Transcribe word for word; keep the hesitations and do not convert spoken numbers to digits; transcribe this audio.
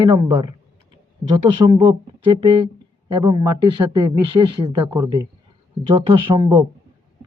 নম্বর, যত সম্ভব চেপে এবং মাটির সাথে মিশিয়ে সিজদা করবে, যথাসম্ভব।